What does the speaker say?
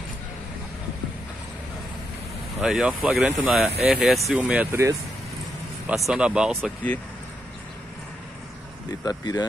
Aí, ó, flagrante na RS 163, passando a balsa aqui de Itapiranga.